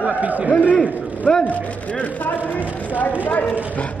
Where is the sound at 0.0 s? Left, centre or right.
Right.